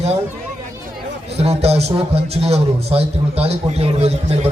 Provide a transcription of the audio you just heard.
ಶ್ರೀಯುತ ಅಶೋಕ್ ಹಂಚಲಿ ಅವರು, ಸಾಹಿತಿಗಳು ತಾಳಿಕೋಟೆಯವರು ವೇದಿಕೆ ಮೇಲೆ.